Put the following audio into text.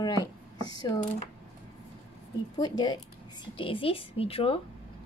Alright, so we put the C2 axis, we draw.